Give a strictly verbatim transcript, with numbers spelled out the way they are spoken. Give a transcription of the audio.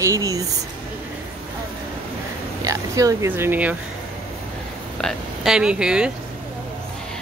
eighties. Yeah, I feel like these are new. But anywho.